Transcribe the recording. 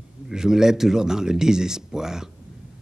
Je me lève toujours dans le désespoir.